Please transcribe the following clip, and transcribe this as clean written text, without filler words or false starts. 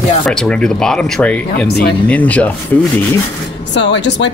Yeah. All right, so we're going to do the bottom tray in the Ninja Foodi. So I just wipe